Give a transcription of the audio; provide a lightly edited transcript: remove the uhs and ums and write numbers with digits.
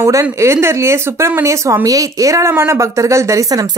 உடன் எழுந்தருளிய சுப்பிரமணிய சுவாமியை ஏராளமான பக்தர்கள் தரிசனம்.